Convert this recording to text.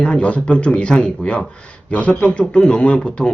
한 6병 좀 이상이고요. 6병 좀 넘으면 보통